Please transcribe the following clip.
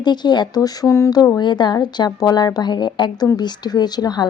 দেখি এত সুন্দর ওয়েদার যা বলার বাইরে, একদম বৃষ্টি হয়েছিল হালকা।